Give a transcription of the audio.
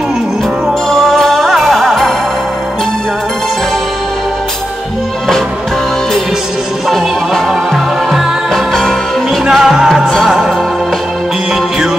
我，明仔载你就是我，明仔载你就。